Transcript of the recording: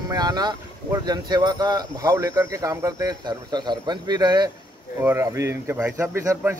में आना और जनसेवा का भाव लेकर के काम करते हैं। सरपंच भी रहे और अभी इनके भाई साहब भी सरपंच।